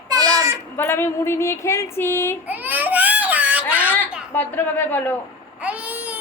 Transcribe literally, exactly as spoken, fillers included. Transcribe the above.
বলো, বলো আমি মুড়ি নিয়ে খেলছি। হ্যাঁ, ভদ্রভাবে বলো।